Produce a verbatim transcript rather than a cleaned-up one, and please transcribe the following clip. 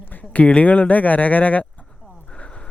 കിളികളുടെ കരകര.